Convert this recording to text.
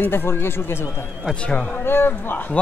4K का shoot कैसे होता है। अच्छा। अरे वाह।